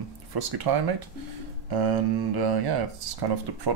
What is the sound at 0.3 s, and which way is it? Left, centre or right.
Speech, right.